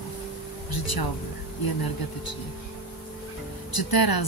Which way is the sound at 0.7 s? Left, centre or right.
Left.